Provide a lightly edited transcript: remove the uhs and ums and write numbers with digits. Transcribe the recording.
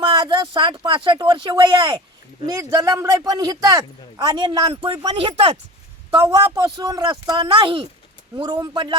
माझं 60-65 वर्ष वय आहे. मी जलमलोय पण हितच आणि नांदतोय पण हितच. तव्हापासून रस्ता नाही, मुरुम पडला.